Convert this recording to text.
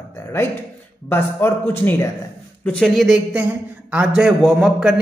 है, राइट, बस और कुछ नहीं रहता है। तो चलिए देखते हैं, आज जो है वार्म अप करने।